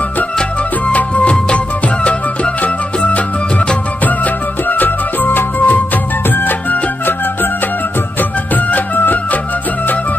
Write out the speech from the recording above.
(no speech)